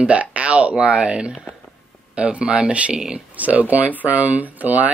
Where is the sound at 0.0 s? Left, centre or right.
Right.